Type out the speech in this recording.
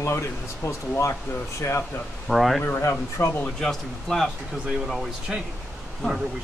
Load it, and it's supposed to lock the shaft up. Right. And we were having trouble adjusting the flaps because they would always change whenever we